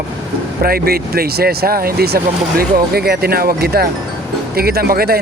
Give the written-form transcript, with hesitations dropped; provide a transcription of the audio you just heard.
Private places, ha? Hindi sa pampubliko, okay? Kaya tinawag kita. Tikitan ba kita?